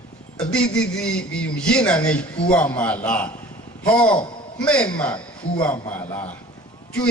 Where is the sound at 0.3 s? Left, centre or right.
Centre.